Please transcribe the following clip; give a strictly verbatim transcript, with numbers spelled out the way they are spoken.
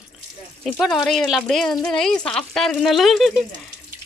இப்போ நுரையீரல் அப்படியே வந்து சாஃப்டாக இருக்கு நல்லா.